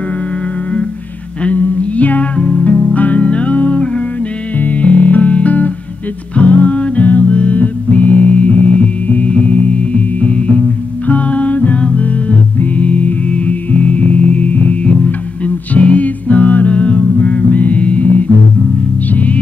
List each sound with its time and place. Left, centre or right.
1.4 s music: left